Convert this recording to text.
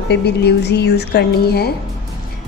पे भी लीव्स ही यूज़ करनी है।